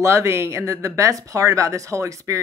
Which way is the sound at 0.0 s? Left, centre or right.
Right.